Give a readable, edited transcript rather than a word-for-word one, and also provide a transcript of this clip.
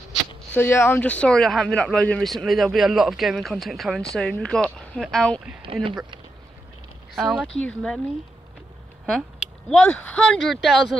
So yeah, I'm just sorry I haven't been uploading recently. There'll be a lot of gaming content coming soon. We're out in a... So lucky you've met me. Huh? 100,000.